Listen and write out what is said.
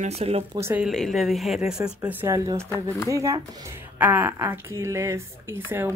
Se lo puse y le dije: "Eres especial, Dios te bendiga". Aquí les hice un